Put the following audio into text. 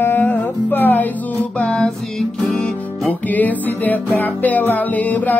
Faz o basiquinho, porque se der tapa ela lembra.